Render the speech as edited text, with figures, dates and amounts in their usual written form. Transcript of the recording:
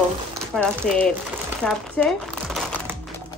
Para hacer japchae.